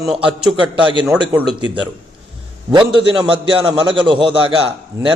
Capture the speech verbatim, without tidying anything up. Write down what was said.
ಅಚ್ಚುಕಟ್ಟಾಗಿ ನೋಡಿಕೊಳ್ಳುತ್ತಿದ್ದರು. ಒಂದು ದಿನ ಮಧ್ಯಾಹ್ನ ಮಲಗಲು ಹೋದಾಗ.